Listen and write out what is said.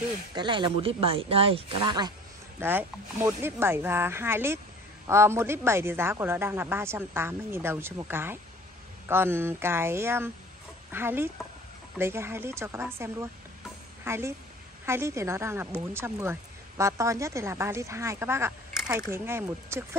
Cái này là 1,7 lít đây các bác này. Đấy, 1,7 lít và 2 lít. 1,7 lít thì giá của nó đang là 380.000 đồng cho một cái. Còn cái 2 lít, lấy cái 2 lít cho các bác xem luôn. 2 lít, 2 lít thì nó đang là 410. Và to nhất thì là 3,2 lít các bác ạ. Thay thế ngay một chiếc phích.